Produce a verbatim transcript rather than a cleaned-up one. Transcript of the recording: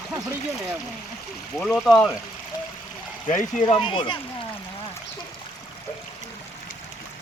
બોલો તો આવે. જય શ્રી રામ બોલો.